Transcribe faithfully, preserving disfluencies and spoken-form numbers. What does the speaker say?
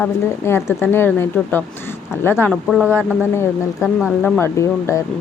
രാവിലെ നേരത്തെ തന്നെ എഴുന്നേറ്റു കേട്ടോ. നല്ല തണുപ്പുള്ള കാരണം തന്നെ എഴുന്നേൽക്കാൻ നല്ല മടിയും ഉണ്ടായിരുന്നു.